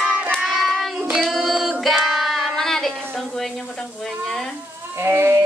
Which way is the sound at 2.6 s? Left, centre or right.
Centre.